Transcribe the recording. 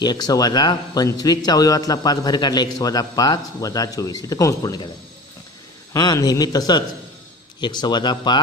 X वजा 25च्या अवयवातला 5 बाहेर काढला, एक्स वजा 5 वजा 24, इथं कंस पूर्ण केला. हां, नेहमी तसंच एक्स वजा 5.